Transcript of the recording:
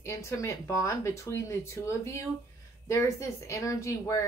Intimate bond between the two of you. There's this energy where